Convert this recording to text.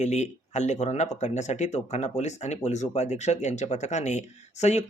केली. हल्लेखोरांना पकडण्यासाठी तोफखाना पोलीस आणि पोलीस उपअधीक्षक यांच्या पथकाने संयुक्त.